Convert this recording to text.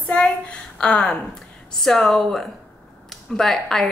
Say. But I